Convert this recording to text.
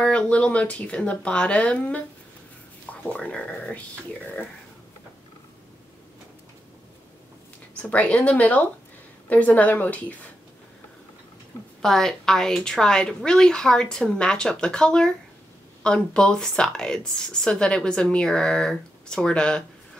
Little motif in the bottom corner here. So right in the middle, there's another motif. But I tried really hard to match up the color on both sides so that it was a mirror, sorta.